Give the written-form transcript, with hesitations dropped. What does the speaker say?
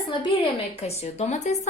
Bir yemek kaşığı domates.